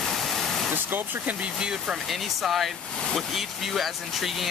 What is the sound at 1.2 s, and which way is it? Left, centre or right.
Speech, centre.